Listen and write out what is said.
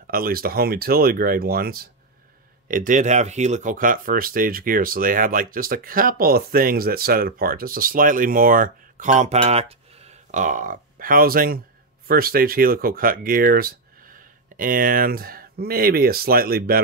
At least the home utility grade ones. It did have helical cut first stage gears, so they had like just a couple of things that set it apart. Just a slightly more compact housing, first stage helical cut gears, and maybe a slightly better